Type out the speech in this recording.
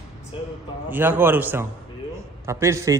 E agora, Ursão? Tá perfeito.